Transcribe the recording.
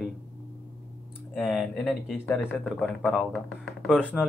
And in any case, that is it regarding Paralda. Personally,